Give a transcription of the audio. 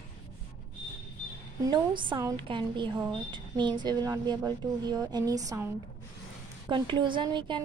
No sound can be heard, means we will not be able to hear any sound. Conclusion we can